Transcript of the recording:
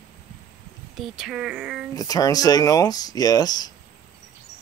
The turn The turn signals, yes.